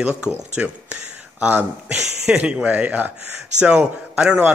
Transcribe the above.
Look cool too. Anyway, so I don't know how